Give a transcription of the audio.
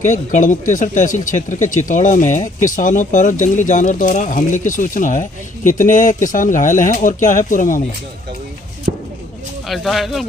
के गढ़मुक्तेश्वर तहसील क्षेत्र के चितौड़ा में किसानों पर जंगली जानवर द्वारा हमले की सूचना है। कितने किसान घायल हैं और क्या है पूरा मामला? ऐसा है ना,